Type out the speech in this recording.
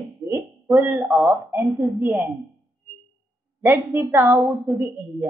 With full of enthusiasm. Let's be proud to be Indian.